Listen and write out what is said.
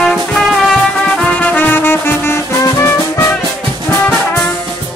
(no speech)